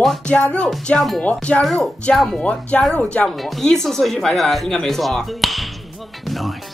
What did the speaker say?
加肉夹馍加肉夹馍加肉夹馍，依次顺序排下来应该没错啊。 Nice.